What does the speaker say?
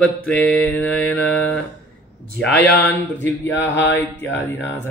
त्वेन ज्यायान् पृथिव्याः इत्यादिना।